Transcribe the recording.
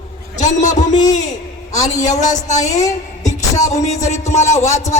जन्मभूमी आणि एवढंच नाही, दीक्षाभूमी जरी तुम्हाला वाचवा.